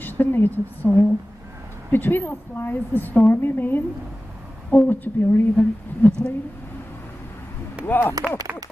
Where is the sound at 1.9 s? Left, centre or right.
Left.